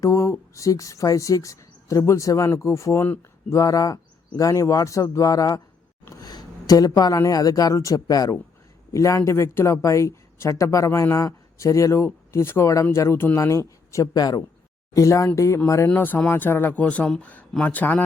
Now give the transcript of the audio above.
2656777కు phone ద్వారా కానీ WhatsApp ద్వారా తెలపాలని అధికారులు చెప్పారు. ఇలాంటి వ్యక్తులపై చట్టపరమైన చర్యలు తీసుకోవడం జరుగుతుందని చెప్పారు. ఇలాంటి మరెన్నో సమాచారాల కోసం మా ఛానల్.